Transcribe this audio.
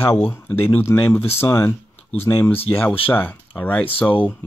Yahweh, and they knew the name of his son, whose name is Yahawashi. All right, so